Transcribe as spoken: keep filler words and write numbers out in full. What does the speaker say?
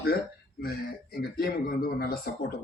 இந்த எங்கள் டீமுக்கு வந்து ஒரு நல்ல சப்போர்ட்டை.